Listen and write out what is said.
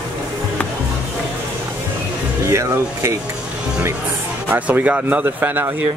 Yellow cake mix. Alright, so we got another fan out here.